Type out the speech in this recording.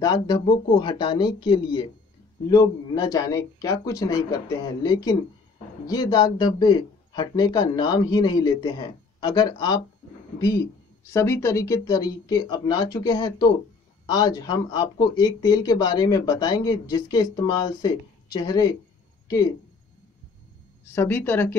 दाग धब्बों को हटाने के लिए लोग न जाने क्या कुछ नहीं करते हैं, लेकिन ये दाग धब्बे हटने का नाम ही नहीं लेते हैं। अगर आप भी सभी तरीके अपना चुके हैं तो आज हम आपको एक तेल के बारे में बताएंगे जिसके इस्तेमाल से चेहरे के सभी तरह के।